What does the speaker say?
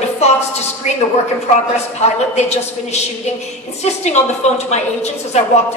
To Fox to screen the work in progress pilot they just finished shooting, insisting on the phone to my agents as I walked.